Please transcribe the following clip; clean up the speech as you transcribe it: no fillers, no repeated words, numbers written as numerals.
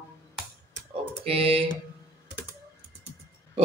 Okay.